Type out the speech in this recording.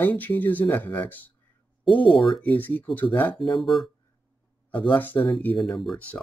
Changes in f of x, or is equal to that number of less than an even number itself.